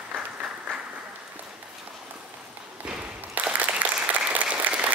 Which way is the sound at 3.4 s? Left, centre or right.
Right.